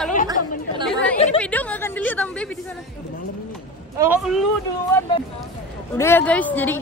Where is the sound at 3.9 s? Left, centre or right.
Centre.